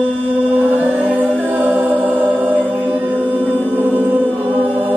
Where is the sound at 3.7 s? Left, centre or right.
Right.